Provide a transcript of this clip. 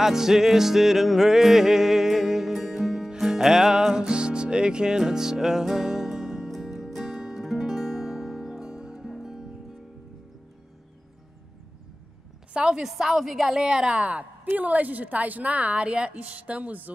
I tasted and brave has taken a turn. Salve, salve, galera! Pílulas Digitais na área. Estamos